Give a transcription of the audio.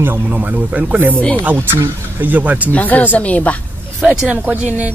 Nya wɔn nɔɔma no ɛno kɔ na ɛmu a wotumi yɛ watumi. Manka sɛ meba. Fa akyi na mekɔgye ne.